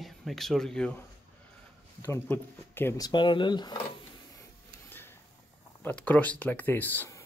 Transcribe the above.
Make sure you don't put cables parallel, but cross it like this.